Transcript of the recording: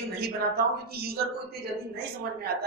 नहीं बनाता हूँ, क्योंकि यूजर को इतनी जल्दी नहीं समझ में आता।